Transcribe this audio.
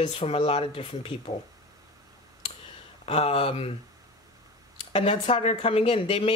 From a lot of different people. And that's how they're coming in. They may